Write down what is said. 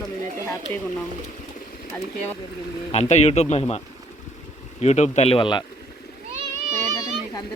మేమైతే హ్యాపీగా ఉన్నాము. అది కేవలం జరిగింది. అంతా యూట్యూబ్ మహిమ, యూట్యూబ్ తల్లి వల్ల. సో ఏంటంటే మీకు అందరికీ.